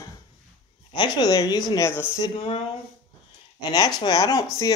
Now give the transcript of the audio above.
Actually, they're using it as a sitting room. And actually, I don't see